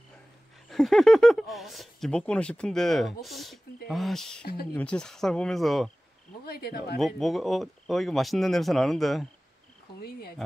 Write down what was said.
지금 먹고는 싶은데. 먹고 싶은데. 아씨, 눈치 살살 보면서. 먹어야 되나 말아야 되나. 이거 맛있는 냄새 나는데. 고민이야.